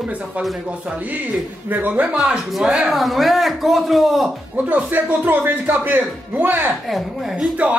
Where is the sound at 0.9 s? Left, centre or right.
Right.